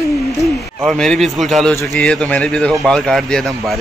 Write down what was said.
और मेरी भी स्कूल चालू हो चुकी है, तो मैंने भी देखो बाल काट दिया एकदम बारीक।